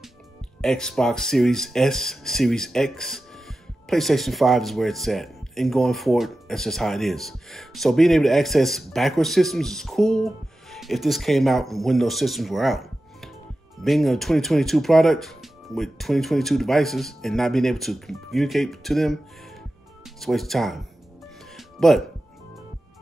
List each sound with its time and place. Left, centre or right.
0.6 s speech: centre
20.2 s speech: centre
21.5 s music: centre